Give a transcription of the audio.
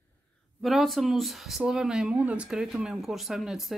Braucam uz slavenajiem ūdenskritumiem, kur saimniece.